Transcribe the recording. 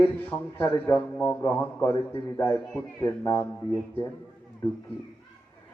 সংসারে জন্মগ্রহণ করেছে বিদায় পুত্রের নাম দিয়েছেন দুঃখী।